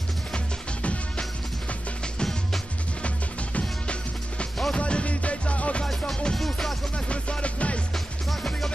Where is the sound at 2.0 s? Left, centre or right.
Centre.